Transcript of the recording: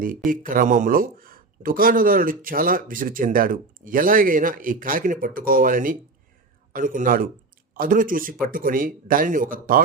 ఈ క్రమంలో దుకాణదారుడు చాలా విసుగు చెందాడు. ఎలాగైనా ఈ కాకిని పట్టుకోవాలని అనుకున్నాడు. అదును చూసి పట్టుకొని దానిని ఒక తాడు.